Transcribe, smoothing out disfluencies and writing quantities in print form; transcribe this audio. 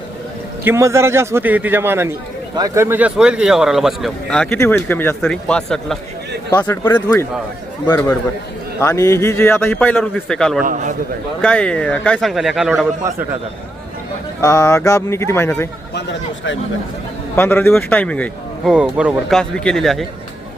किंमत जरा जास्त होते तिच्या मानाने. काय कमी जास्त होईल की व्यवहाराला बसल्यावर. किती होईल कमी जास्त तरी? 65ला. 65 पर्यंत होईल. बरं बरं बरं आणि ही जी आता ही पहिला रोज दिसते कालवड, काय काय सांगताल या कालवडाबद्दल? 65,000. गाबणी किती महिन्याचं आहे? 15 दिवस टायमिंग आहे. 15 दिवस टायमिंग आहे. हो, बरोबर. कास बी केलेली आहे.